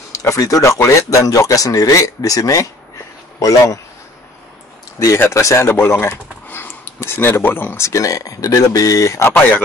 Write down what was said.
FD itu udah kulit dan joknya sendiri di sini bolong. Di headrestnya ada bolongnya. Di sini ada bolong segini. Jadi lebih apa ya?